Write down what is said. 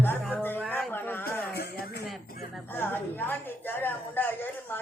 கருப்பத்தை என்ன பண்ணா? அது யாண்டி தேடா முண்டா.